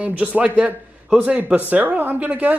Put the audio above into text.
Just like that. Jose Becerra, I'm going to guess.